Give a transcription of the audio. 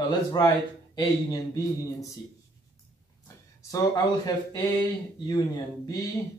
Let's write A union B union C. So I will have A union B.